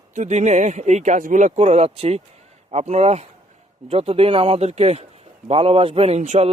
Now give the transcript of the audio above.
দিনে এই কাজগুলো করে যাচ্ছি। আপনারা যতদিন আমাদেরকে ভালোবাসবেন ইনশাল্লাহ।